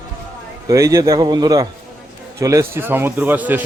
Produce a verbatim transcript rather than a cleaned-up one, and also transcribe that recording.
তো এই যে দেখো বন্ধুরা, চলে এসেছি সমুদ্রগড় স্টেশন।